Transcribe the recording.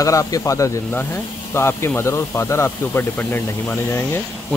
अगर आपके फादर जिंदा हैं तो आपके मदर और फादर आपके ऊपर डिपेंडेंट नहीं माने जाएंगे।